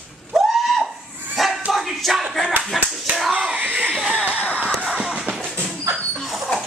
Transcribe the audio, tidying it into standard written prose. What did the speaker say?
Woo! That fucking shot, baby! I cut this shit off!